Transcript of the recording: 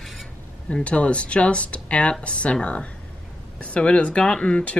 until it's just at simmer. So it has gotten to